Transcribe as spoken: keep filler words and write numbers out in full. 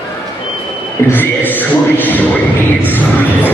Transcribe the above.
This will be short and sweet.